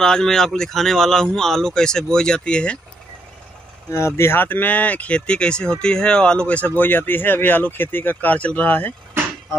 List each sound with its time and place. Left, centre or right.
0.0 s speech: centre
3.9 s speech: left